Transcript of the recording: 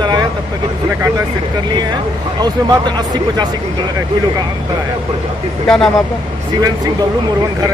आया, तब तक दूसरा कांटा सेट कर लिए हैं और उसमें मात्र 80-85 किलो का अंतर आया। क्या नाम आपका? शिवेंद्र सिंह बबलू, मोरवन घर।